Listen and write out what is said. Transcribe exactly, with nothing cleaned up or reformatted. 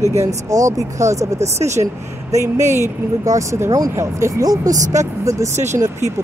Against, all because of a decision they made in regards to their own health. If you'll respect the decision of people